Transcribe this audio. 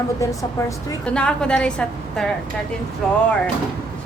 Mo diri sa first week. So naa ko diri sa 13th floor.